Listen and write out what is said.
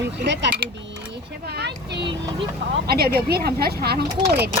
ด้วยกันอยู่ดีใช่ปะ ไม่จริงพี่ป๊อป อ่ะเดี๋ยวพี่ทำช้าๆทั้งคู่เลย